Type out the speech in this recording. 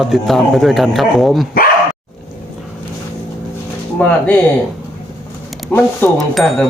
ติดตามไปด้วยกันครับผม บาดนี้ มันตรงกัน